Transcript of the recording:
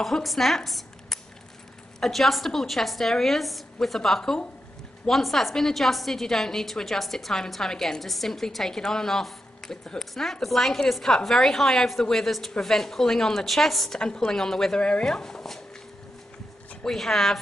Hook snaps, adjustable chest areas with a buckle. Once that's been adjusted, you don't need to adjust it time and time again. Just simply take it on and off with the hook snaps. The blanket is cut very high over the withers to prevent pulling on the chest and pulling on the wither area. We have